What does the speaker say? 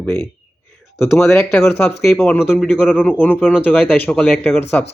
তো তোমাদের একটা করে সাবস্ক্রাইব আমার নতুন ভিডিও করার অনুপ্রেরণা যোগায়, তাই সকলে একটা করে সাবস্ক্রাইব।